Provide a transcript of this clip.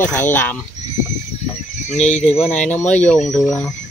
Thợ làm. Nhi thì bữa nay nó mới vô thừa.